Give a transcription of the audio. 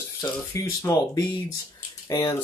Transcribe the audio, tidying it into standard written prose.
So a few small beads and